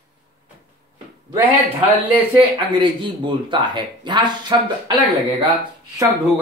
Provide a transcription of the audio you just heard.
वह धड़ल्ले से अंग्रेजी बोलता है। यहां शब्द अलग लगेगा, शब्द होगा।